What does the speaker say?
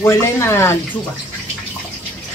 Huelen a lechuga.